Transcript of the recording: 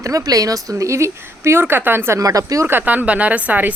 మాత్రమే ప్లెయిన్ వస్తుంది. ఇవి ప్యూర్ కతాన్స్ అనమాట. ప్యూర్ కతాన్ బనారస్ శారీస్.